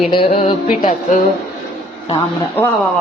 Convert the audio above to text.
केलं पिठाचं. राम राम, वा वा वा.